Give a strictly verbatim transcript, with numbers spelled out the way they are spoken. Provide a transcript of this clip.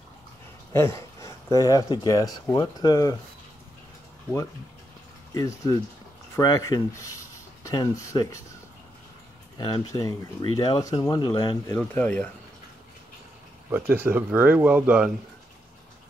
And they have to guess what uh, what is the fraction ten sixths. And I'm saying, read Alice in Wonderland, it'll tell you. But this is a very well done.